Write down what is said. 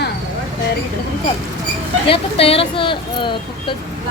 तयार घेतलं तरी चालतं. हे आता तयार असं फक्त.